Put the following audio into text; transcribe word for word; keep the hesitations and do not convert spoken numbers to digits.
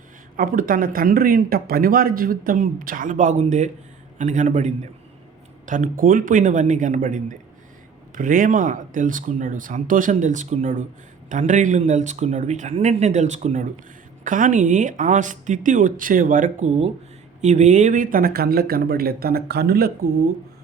అప్పుడు తన తండ్రి ఇంట పనివారి జీవితం చాలా బాగుందే అని కనబడింది. తను కోల్పోయినవన్నీ కనబడింది. ప్రేమ తెలుసుకున్నాడు, సంతోషం తెలుసుకున్నాడు, తండ్రి ఇల్లుని తెలుసుకున్నాడు, వీటన్నింటినీ తెలుసుకున్నాడు. కానీ ఆ స్థితి వచ్చే వరకు ఇవేవి తన కళ్ళకు కనబడలేదు. తన కనులకు.